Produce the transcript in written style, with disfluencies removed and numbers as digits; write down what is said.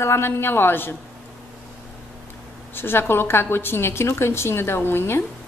Lá na minha loja. Deixa eu já colocar a gotinha aqui no cantinho da unha.